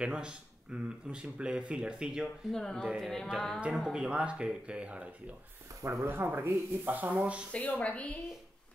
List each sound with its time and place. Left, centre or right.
0.0 s speech: centre
2.5 s speech: centre
3.0 s music: centre
3.3 s speech: centre
3.9 s speech: centre
5.8 s speech: right
6.0 s speech: right
7.5 s a woman's voice: centre